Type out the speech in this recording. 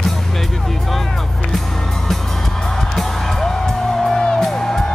I beg of you, don't play foolish.